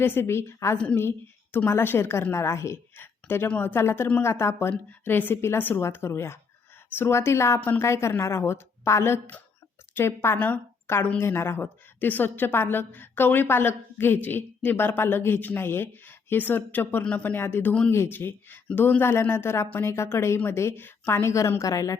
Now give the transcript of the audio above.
Recipe आज मी तुम्हाला share करणार आहे. त्याच्यामुळं चला तर मग आता आपण रेसिपीला सुरुवात करूया. सुरुवातीला आपण काय करणार आहोत, पालकचे पानं काढून घेणार आहोत. ती स्वच्छ पालक, कवळी पालक घ्यायची, निबार पालक घ्यायची नाही आहे. ही स्वच्छ पूर्णपणे आधी धुवून घ्यायची. धुवून झाल्यानंतर आपण एका कढईमध्ये पाणी गरम करायला.